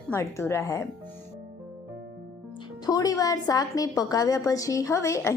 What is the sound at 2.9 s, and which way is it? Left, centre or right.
A woman's voice, left.